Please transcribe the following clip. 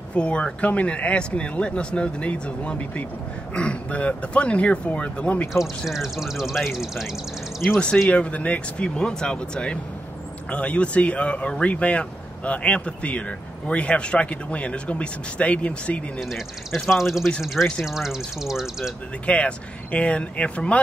For coming and asking and letting us know the needs of the Lumbee people. The funding here for the Lumbee Cultural Center is going to do amazing things. You will see over the next few months, I would say, you would see a revamped amphitheater where you have Strike It to Win. There's going to be some stadium seating in there. There's finally going to be some dressing rooms for the cast. And from my